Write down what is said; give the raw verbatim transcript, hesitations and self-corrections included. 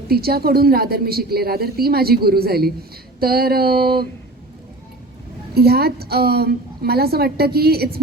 तिच्याकडून रादर मी शिकले, रादर ती माझी गुरु झाली. तर अ, ह्यात अ, मला असं वाटतं की इट्स.